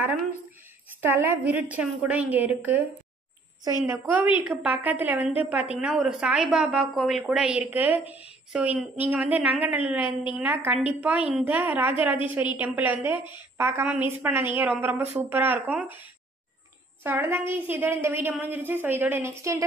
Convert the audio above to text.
மரம் ஸ்தல விருட்சம் கூட இங்கே இருக்குது. ஸோ இந்த கோவிலுக்கு பக்கத்தில் வந்து பார்த்திங்கன்னா ஒரு சாய்பாபா கோவில் கூட இருக்குது. ஸோ நீங்கள் வந்து நங்கநல்லூரில் இருந்தீங்கன்னா கண்டிப்பாக இந்த ராஜராஜேஸ்வரி டெம்பிளை வந்து பார்க்காம மிஸ் பண்ணாதீங்க. ரொம்ப ரொம்ப சூப்பராக இருக்கும். ஸோ அவ்வளோதாங்க, இதோட இந்த வீடியோ முடிஞ்சிருச்சு. ஸோ இதோட நெக்ஸ்ட்.